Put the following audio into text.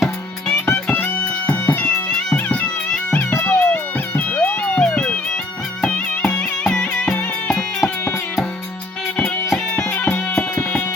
(no speech)